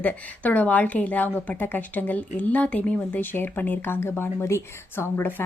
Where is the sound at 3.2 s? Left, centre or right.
Left.